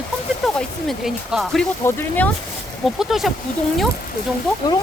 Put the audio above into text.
컴퓨터가 있으면 되니까. 그리고 더 들면 뭐 포토샵 구독료? 요 정도? 요런.